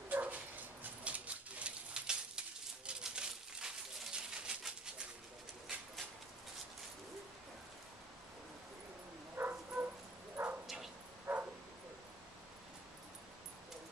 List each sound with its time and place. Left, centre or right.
0.1 s dog: centre
1.0 s bird: centre
2.9 s a sound: centre
9.4 s bow-wow: right